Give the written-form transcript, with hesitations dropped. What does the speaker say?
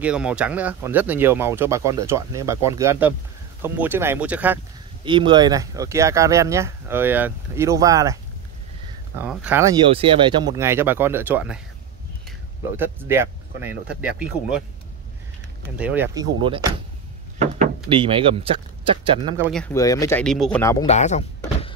Kia còn màu trắng nữa, còn rất là nhiều màu cho bà con lựa chọn nên bà con cứ an tâm. Không mua chiếc này mua chiếc khác. i10 này, rồi Kia Carens nhé, rồi Innova này. Đó, khá là nhiều xe về trong một ngày cho bà con lựa chọn này. Nội thất đẹp, con này nội thất đẹp kinh khủng luôn. Em thấy nó đẹp kinh khủng luôn đấy. Đi máy gầm chắc chắn lắm các bác nhé. Vừa em mới chạy đi mua quần áo bóng đá xong.